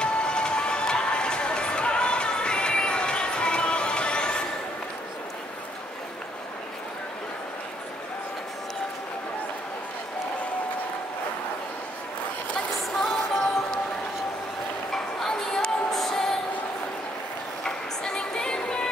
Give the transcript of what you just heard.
Like a small boat on the ocean, sending big.